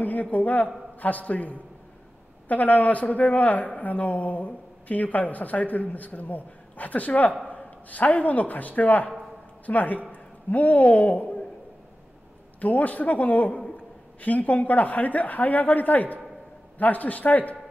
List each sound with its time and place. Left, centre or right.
0.0 s a man's voice: left
12.5 s a man's voice: left